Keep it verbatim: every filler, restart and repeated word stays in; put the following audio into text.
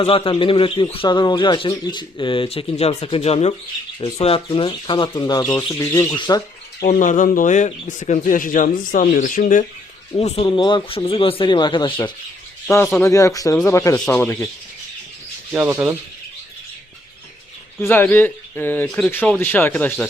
Zaten benim ürettiğim kuşlardan olacağı için hiç e, çekincem, sakıncam yok. E, soy hattını, kan hattını daha doğrusu bildiğim kuşlar. Onlardan dolayı bir sıkıntı yaşayacağımızı sanmıyorum. Şimdi uğur sorunlu olan kuşumuzu göstereyim arkadaşlar. Daha sonra diğer kuşlarımıza bakarız salmadaki. Gel bakalım. Güzel bir e, kırık şov dişi arkadaşlar.